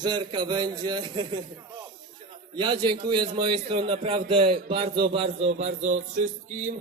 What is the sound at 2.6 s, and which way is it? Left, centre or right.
A man's voice, centre.